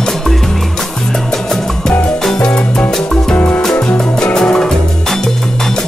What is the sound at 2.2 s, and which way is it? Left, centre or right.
Music, centre.